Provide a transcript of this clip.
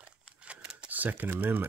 Second Amendment.